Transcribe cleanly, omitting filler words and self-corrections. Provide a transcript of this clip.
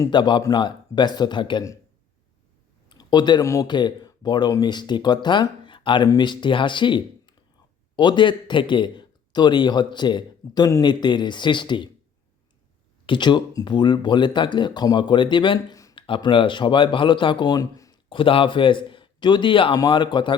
চিন্তা ভাবনা ব্যস্ত থাকেন। ওদের মুখে বড় মিষ্টি কথা আর মিষ্টি হাসি, ওদের থেকে তৈরি হচ্ছে দুর্নীতির সৃষ্টি। কিছু ভুল বলে থাকলে ক্ষমা করে দিবেন। আপনারা সবাই ভালো থাকুন। খুদা হাফেজ। যদি আমার কথা।